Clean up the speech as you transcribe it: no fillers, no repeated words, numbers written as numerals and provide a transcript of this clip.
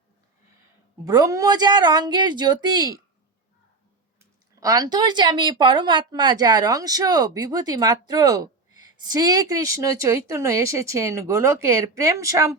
ব্রহ্ম যার অঙ্গের জ্যোতি, অন্তর্যামী পরমাত্মা যার অংশ বিভূতি মাত্র, শ্রীকৃষ্ণ চৈতন্য এসেছেন গোলকের প্রেম।